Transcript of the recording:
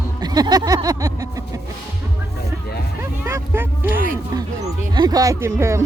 ขอไอติมเพิ่ม